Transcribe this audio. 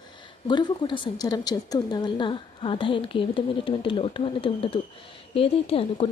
గురువు కూడా సంచారం చేస్తూ ఉండడం వలన ఆదాయానికి ఏ విధమైనటువంటి లోటు అనేది ఉండదు. ఏదైతే అనుకున్న